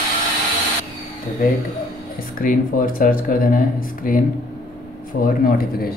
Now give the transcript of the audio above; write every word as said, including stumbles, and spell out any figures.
तो एक screen for search कर देना है, screen for notification.